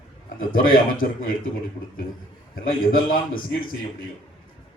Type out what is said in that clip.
அந்த துறை அமைச்சருக்கும் எடுத்துக்கொண்டு கொடுத்து இதெல்லாம் எதெல்லாம் நம்ம சீர் செய்ய முடியும்.